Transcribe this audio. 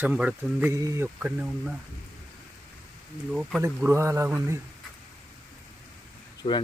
వర్షం పడుతుంది, ఒక్కడనే ఉన్నా. లోపలి గృహ లాగుంది చూడండి.